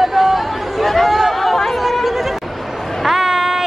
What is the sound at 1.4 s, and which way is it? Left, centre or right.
Chatter, centre.